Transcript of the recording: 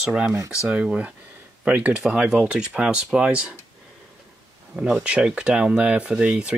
Ceramic, so very good for high voltage power supplies. Another choke down there for the